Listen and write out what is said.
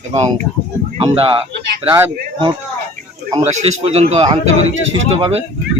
এবং আমরা প্রায় ভোট আমরা শেষ পর্যন্ত আনতে পেরেছি সুষ্ঠুভাবে।